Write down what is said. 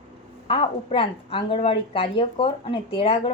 આ ઉપરાંત આંગણવાડી કાર્યકર અને તેડાગર.